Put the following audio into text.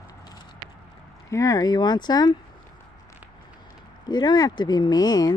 Here, you want some? You don't have to be mean.